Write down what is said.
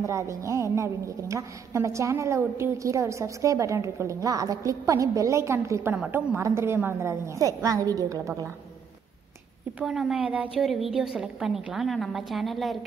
மறந்துடாதீங்க. என்ன அப்படின்னு கேட்குறீங்களா? நம்ம சேனலில் ஒட்டி கீழே ஒரு சப்ஸ்கிரைப் பட்டன் இருக்கும் இல்லைங்களா, அதை கிளிக் பண்ணி bell icon click பண்ண மட்டும் மறந்துடவே மறந்துடாதீங்க. சரி வாங்க வீடியோக்குள்ளே பார்க்கலாம். இப்போது நம்ம ஏதாச்சும் ஒரு வீடியோ செலக்ட் பண்ணிக்கலாம். நான் நம்ம சேனலில் இருக்க